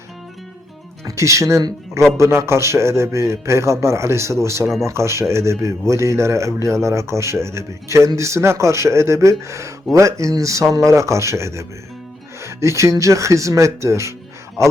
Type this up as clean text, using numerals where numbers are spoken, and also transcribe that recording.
Kişinin Rabbine karşı edebi, Peygamber Aleyhisselatü Vesselam'a karşı edebi, velilere, evliyalara karşı edebi, kendisine karşı edebi ve insanlara karşı edebi. İkinci hizmettir.